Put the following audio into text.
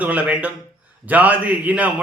கொள்ள வேண்டும். ஜாதி, இன,